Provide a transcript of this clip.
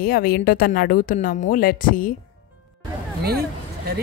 అవి ఏంటో తను అడుగుతున్నాము. Let's see. Me?